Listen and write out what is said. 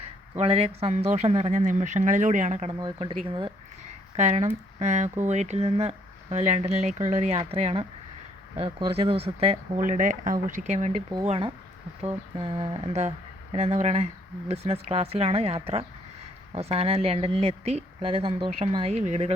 വളരെ സന്തോഷം നിറഞ്ഞ നിമിഷങ്ങളിലൂടെയാണ് കടന്നുപോയിക്കൊണ്ടിരിക്കുന്നത്. കാരണം കുവൈറ്റിൽ നിന്ന് ലണ്ടനിലേക്കുള്ളൊരു യാത്രയാണ്. കുറച്ച് ദിവസത്തെ ഹോളിഡേ ആഘോഷിക്കാൻ വേണ്ടി പോവുകയാണ്. അപ്പോൾ എന്താ പറയണേ, ബിസിനസ് ക്ലാസ്സിലാണ് യാത്ര. അവസാനം ലണ്ടനിലെത്തി വളരെ സന്തോഷമായി. വീടുകൾ.